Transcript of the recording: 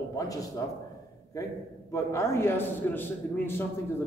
Bunch of stuff, okay? But our yes is going to mean something to the